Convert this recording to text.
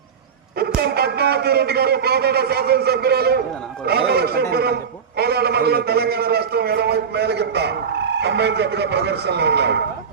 ఉత్తమ్ పద్మావతి రెడ్డి గారు, కోదాడ శాసనసభ్యురాలు, రామలక్ష్మీపురం, కోదాడ మండలం, తెలంగాణ రాష్ట్రం, ఎడమవైపు మేలగిత్త కంబైన్ జతగా ప్రదర్శనలో ఉన్నారు.